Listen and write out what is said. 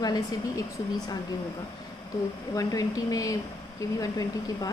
वाले से भी 120 आगे होगा। तो 120 में केवी 120 के बाद।